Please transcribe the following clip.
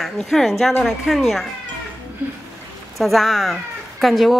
你看人家都来看你啦。渣渣，感觉我。